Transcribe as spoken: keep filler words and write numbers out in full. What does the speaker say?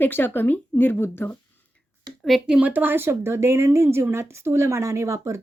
पेक्षा कमी निर्बुद्ध. व्यक्तिमत्व हा शब्द दैनंदिन जीवनात स्थूलमानाने वापरतो.